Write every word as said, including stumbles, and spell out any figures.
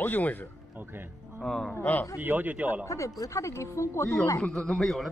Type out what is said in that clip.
咬就问是。 OK，啊啊，一咬就掉了。它得不是，它得给风过冬来。一咬都都没有了。